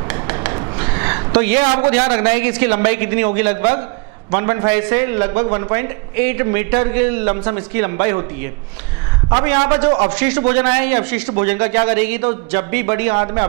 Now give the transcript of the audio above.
तो ये आपको ध्यान रखना है कि इसकी लंबाई कितनी होगी, लगभग 1.5 से लगभग 1.8 मीटर के लमसम इसकी लंबाई होती है। अब यहाँ पर जो अपशिष्ट भोजन आया, ये अपशिष्ट भोजन का क्या करेगी, तो जब भी बड़ी आंत में।